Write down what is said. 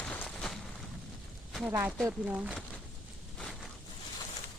ได้หลายเติบพี่น้อง